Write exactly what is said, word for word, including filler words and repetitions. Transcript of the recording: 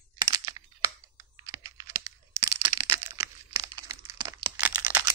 (no speech)